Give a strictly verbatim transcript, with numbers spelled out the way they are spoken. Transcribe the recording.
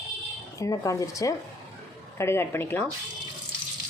எண்ணெய் காஞ்சிருச்சு. கடுகு ஆட் பண்ணிக்கலாம்.